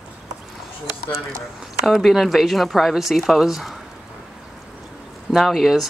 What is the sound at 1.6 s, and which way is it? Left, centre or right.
Speech, centre.